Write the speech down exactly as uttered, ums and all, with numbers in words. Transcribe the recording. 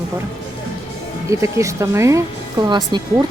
І такі штани класні, куртки.